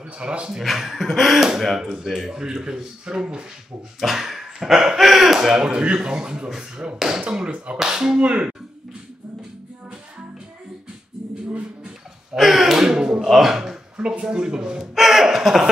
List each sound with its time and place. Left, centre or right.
0.2 s speech: right
0.5 s speech: centre
4.0 s a sound: centre
5.0 s speech: centre
5.7 s speech: right
7.5 s speech: right
7.8 s speech: centre
8.2 s speech: right
12.4 s a sound: centre
13.3 s speech: centre
13.9 s speech: right
15.0 s a sound: centre